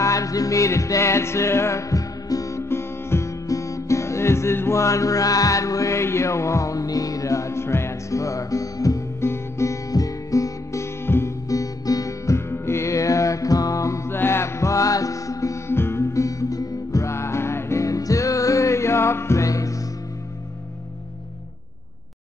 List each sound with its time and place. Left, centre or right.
0.0 s music: left
2.7 s music: left
11.4 s music: left
12.4 s music: left
15.7 s music: left